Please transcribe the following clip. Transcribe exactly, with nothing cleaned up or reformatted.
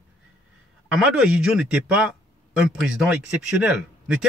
Ahmadou Ahidjo n'était pas un président exceptionnel, n'était